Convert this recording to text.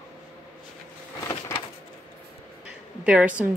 There are some